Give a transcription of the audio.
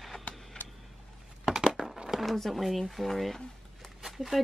I wasn't waiting for it. If I